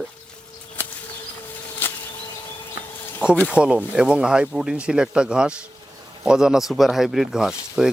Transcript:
খুবই ফলন এবং হাই প্রোটিনশীল একটা ঘাস, অজানা সুপার হাইব্রিড ঘাস। তো এই